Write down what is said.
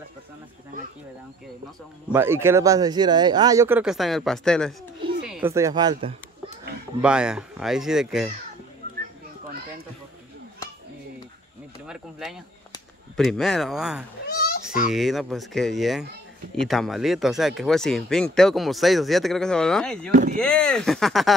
Las personas que están aquí, ¿verdad? Aunque no son muy... Va, ¿y qué les vas a decir a ellos? Ah, yo creo que están en el pastel. Sí. Entonces ya falta. Vaya, ahí sí de que. Bien contento porque mi primer cumpleaños. Primero, va. Sí, no, pues qué bien. Y tamalito, o sea, que fue sin fin. Tengo como 6 o 7, creo que se volvió. Ay, yo 10.